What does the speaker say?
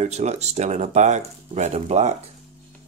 Look, still in a bag, red and black.